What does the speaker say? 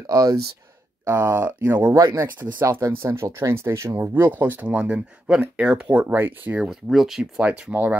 Us. You know, we're right next to the Southend Central train station. We're real close to London. We've got an airport right here with real cheap flights from all around.